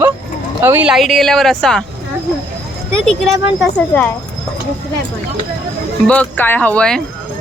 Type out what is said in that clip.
हवी लाईट गेल्यावर असा. ते तिकडे पण तसंच आहे, दुसरं पण. बघ काय हवंय.